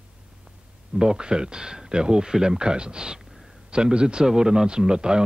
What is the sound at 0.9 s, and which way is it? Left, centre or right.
Speech, right.